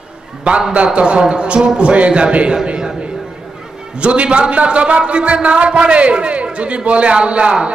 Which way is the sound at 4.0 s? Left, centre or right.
Right.